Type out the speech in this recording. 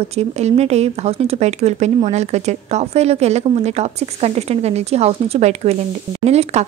వచ్చి ఎలిమినేట్ అయ్యి హౌస్ నుంచి బయటకు వెళ్ళిపోయింది మోనాల్ గజ్జర్. టాప్ 5లోకి వెళ్ళక ముందే టాప్ 6 కంటెస్టెంట్ గా నిలిచి హౌస్ నుంచి బయటకు వెళ్ళింది. ఫైనలిస్ట్.